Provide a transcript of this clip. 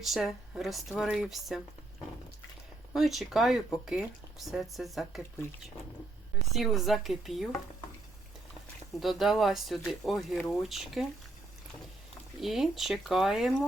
Ще розтворився. Ну і чекаю, поки все це закипить. Розсіл закипів, додала сюди огірочки і чекаємо.